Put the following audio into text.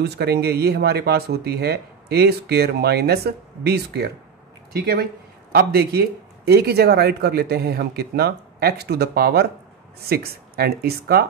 Use करेंगे, ये हमारे पास होती है a square minus b square. ठीक है भाई, अब देखिए a की जगह राइट कर लेते हैं हम कितना, x to the power 6 and इसका।